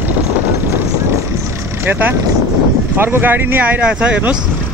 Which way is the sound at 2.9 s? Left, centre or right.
Right.